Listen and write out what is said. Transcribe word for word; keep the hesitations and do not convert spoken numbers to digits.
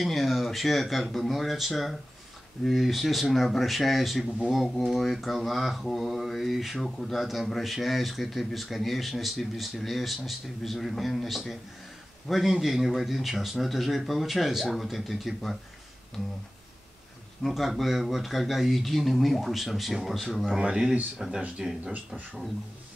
Все как бы молятся, и, естественно, обращаясь и к Богу, и к Аллаху, и еще куда-то обращаясь к этой бесконечности, бестелесности, безвременности. В один день и в один час. Но это же и получается вот это типа, ну как бы вот когда единым импульсом все Вот. Посылают. Помолились о дожде, и дождь пошел.